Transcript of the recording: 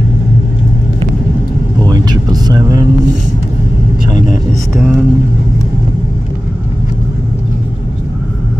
Boeing 777, China Eastern.